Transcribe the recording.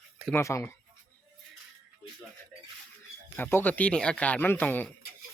ถือมาฟัง ปกตินี่อากาศมันต้อง